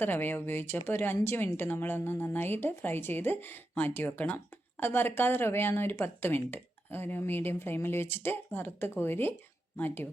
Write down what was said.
റവയാണ് ഉപയോഗിച്ചത്. അപ്പോൾ ഒരു 5 മിനിറ്റ് നമ്മളൊന്ന് നന്നായിട്ട് ഫ്രൈ ചെയ്ത് മാറ്റി വെക്കണം. അത് വറുക്കാതെ റവയാണ് ഒരു 10 മിനിറ്റ് ഒരു മീഡിയം ഫ്ലെയിമിൽ വെച്ചിട്ട് വറുത്ത് കോരി മാറ്റി വെക്കണം.